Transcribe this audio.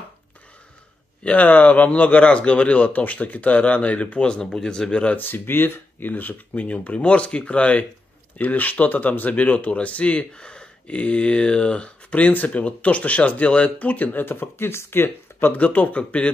Я вам много раз говорил о том, что Китай рано или поздно будет забирать Сибирь, или же как минимум Приморский край, или что-то там заберет у России. И в принципе, вот то, что сейчас делает Путин, это фактически подготовка к